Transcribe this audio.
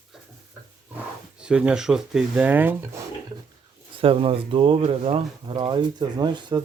Сьогодні шостий день. Все в нас добре, да? Граються, знаєш, все.